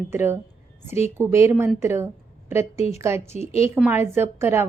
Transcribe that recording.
मंत्र, श्री कुबेर मंत्र प्रत्येकाची एक माळ जप करावा.